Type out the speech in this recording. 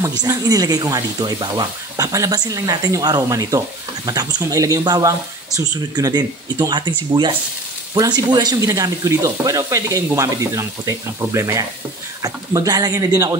Magisa. Unang inilagay ko nga dito ay bawang. Papalabasin lang natin yung aroma nito. At matapos kong mailagay yung bawang, susunod ko na din itong ating sibuyas. Pulang sibuyas yung ginagamit ko dito, pero pwede kayong gumamit dito ng puti, ng problema yan. At maglalagay na din ako.